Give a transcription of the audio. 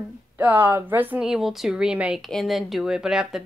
Resident Evil 2 Remake and then do it, but I have to